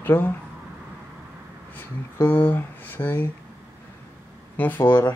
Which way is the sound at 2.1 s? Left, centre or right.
Left.